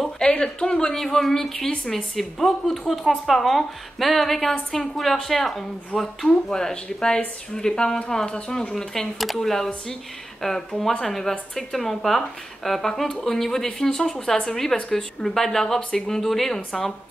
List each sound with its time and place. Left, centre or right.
0.2 s speech: centre
0.9 s a woman's voice: centre